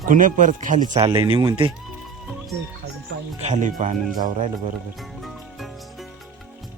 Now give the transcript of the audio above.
कुणे परत खाली चाललंय निघून ते. ते खाली पाणी. खाली पाणी जाऊ राहिलं बरोबर.